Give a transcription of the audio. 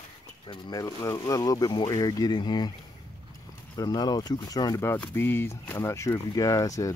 Maybe let a little bit more air get in here. But I'm not all too concerned about the bees. I'm not sure if you guys had